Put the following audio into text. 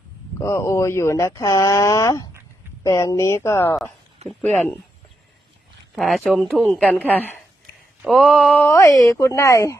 ก็โออยู่นะคะ แปลงนี้ก็เพื่อนๆ พาชมทุ่งกันค่ะ โอ้ย คุณนาย